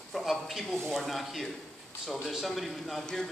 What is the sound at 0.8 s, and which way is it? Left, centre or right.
A man's voice, centre.